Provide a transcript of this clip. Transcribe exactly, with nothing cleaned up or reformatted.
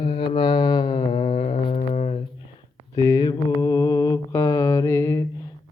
দেব কারে।